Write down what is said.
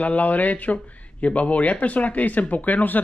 Al lado derecho y el babor. Y hay personas que dicen, ¿por qué no se